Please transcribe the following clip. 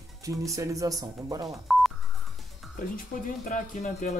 de inicialização. Vamos embora lá. Para a gente poder entrar aqui na tela